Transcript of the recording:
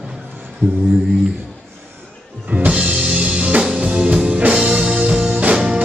We.